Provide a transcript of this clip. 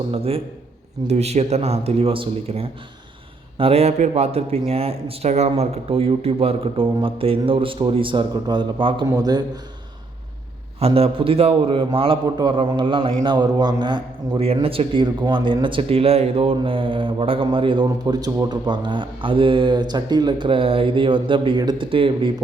சொன்னது இந்த விஷயத்த நான் தெளிவாக சொல்லிக்கிறேன். நிறையா பேர் பார்த்துருப்பீங்க, இன்ஸ்டாகிராமாக இருக்கட்டும், யூடியூப்பாக இருக்கட்டும், மற்ற எந்த ஒரு ஸ்டோரிஸாக இருக்கட்டும், அதில் பார்க்கும்போது அந்த புதிதாக ஒரு மாலை போட்டு வர்றவங்கெல்லாம் லைனாக வருவாங்க. அங்கே ஒரு எண்ணெய் சட்டி இருக்கும். அந்த எண்ணெய் சட்டியில் ஏதோ ஒன்று வடகம் மாதிரி ஏதோ ஒன்று பொரித்து போட்டிருப்பாங்க. அது சட்டியில் இருக்கிற இதையை வந்து அப்படி எடுத்துகிட்டு இப்படி.